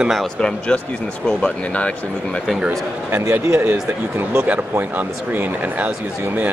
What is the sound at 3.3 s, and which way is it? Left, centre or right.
Speech, right.